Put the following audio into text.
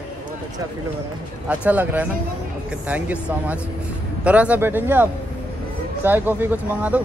बहुत अच्छा फील हो रहा है। अच्छा लग रहा है ना? Okay, thank you so much. थोड़ा सा बैठेंगे आप? चाय कॉफ़ी कुछ मंगा दूँ?